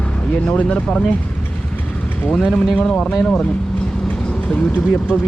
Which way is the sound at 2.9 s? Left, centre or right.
Left.